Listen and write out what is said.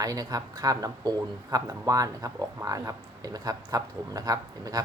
นะครับคราบน้ำปูนคราบน้ำว่านนะครับออกมาครับเห็นไหมครับทับถมนะครับเห็นไหมครับ